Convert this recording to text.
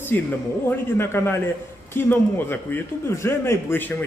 Повноцінному огляді на каналі Кіномозок у Ютубі вже найближчими.